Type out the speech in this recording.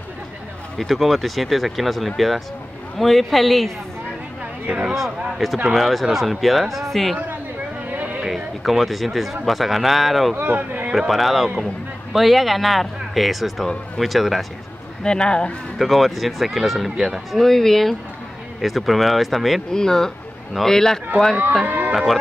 ¿Y tú cómo te sientes aquí en las Olimpiadas? Muy feliz. Feliz. ¿Es tu primera vez en las Olimpiadas? Sí. Ok. ¿Y cómo te sientes? ¿Vas a ganar o preparada o cómo? Voy a ganar. Eso es todo. Muchas gracias. De nada. ¿Tú cómo te sientes aquí en las Olimpiadas? Muy bien. ¿Es tu primera vez también? No. No. Es la cuarta. La cuarta.